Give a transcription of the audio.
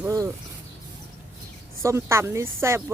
เวอร์ ส้มตำนี่แซ่บ.